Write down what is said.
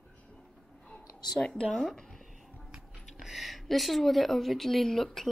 It's like that. This is what it originally looked